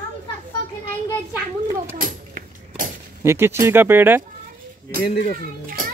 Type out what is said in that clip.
हम सबको खिलाएंगे जामुन बोकर। ये किस चीज़ का पेड़ है? गेंदे का फूल है।